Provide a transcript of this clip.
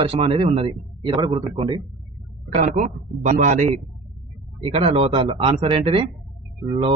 పరిశ్రమ అనేది ఉన్నది. ఇది ఒకటి గుర్తుపెట్టుకోండి. ఇక్కడ మనకు బన్వాలి, ఇక్కడ లోథాల్. ఆన్సర్ ఏంటిది?